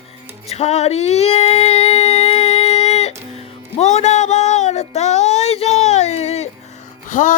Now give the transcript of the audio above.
ছাড়িয়ে মন আবার তাই যায়।